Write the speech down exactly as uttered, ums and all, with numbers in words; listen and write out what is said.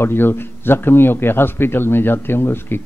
और जो जख्मी होकर हॉस्पिटल में जाते होंगे उसकी।